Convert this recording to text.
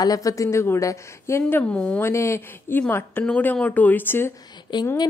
പാലപ്പത്തിന്റെ കൂടെ എന്റെ മോനെ ഈ മട്ടനും കൂടി അങ്ങോട്ട് ഒഴിച്ച് എങ്ങനെ.